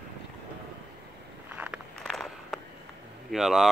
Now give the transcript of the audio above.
Got